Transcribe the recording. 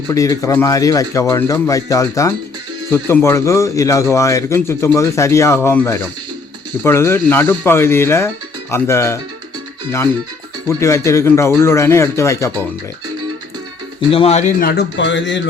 இப்படி இருக்கிற மாதிரி வைக்க வேண்டும். வைத்தால்தான் சுற்றும் பொழுது இலகுவாக இருக்கும், சுற்றும் போது சரியாகவும் வரும். இப்பொழுது நடுப்பகுதியில் அந்த நான் கூட்டி வைத்திருக்கின்ற உள்ளுடனே எடுத்து வைக்க போகின்றேன். இந்த மாதிரி நடுப்பகுதியில்.